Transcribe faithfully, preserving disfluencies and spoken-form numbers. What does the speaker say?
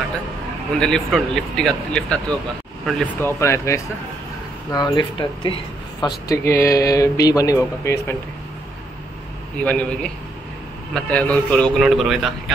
ಮುಂದೆ ಲಿಫ್ಟ್ ಉಂಟು, ಲಿಫ್ಟಿಗೆ ಹತ್ತಿ ಲಿಫ್ಟ್ ಹತ್ತಿ ಹೋಗುವ. ನೋಡಿ, ಲಿಫ್ಟ್ ಓಪನ್ ಆಯ್ತು ಗೈಸ್. ನಾವು ಲಿಫ್ಟ್ ಹತ್ತಿ ಫಸ್ಟಿಗೆ ಬಿ ಒನ್ನಿಗೆ ಹೋಗುವ, ಬೇಸ್ಮೆಂಟ್ ಬಿ ಒನ್ನಿಗೆ ಹೋಗಿ ಮತ್ತೆ ಒಂದೊಂದು ಫ್ಲೋರ್ ಹೋಗಿ ನೋಡಿ ಬರುವ, ಆಯ್ತಾ?